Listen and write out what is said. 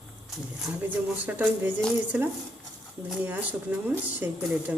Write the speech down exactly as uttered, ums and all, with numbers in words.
আগে যে মশলাটা আমি ভেজে নিয়েছিলাম, ধনিয়া, শুকনো মরিচ, সেই প্লেটে।